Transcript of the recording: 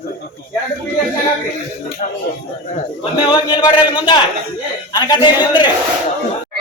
ಎರಡು ಪೀಳಿ ಹಾಕ್ರಿ. ಒಮ್ಮೆ ಹೋಗಿ ನಿಲ್ಬಾಡ್ರಿ ಅಲ್ಲಿ ಮುಂದ ಅನಕಟ್ಟೆ ನಿಂದ್ರಿ.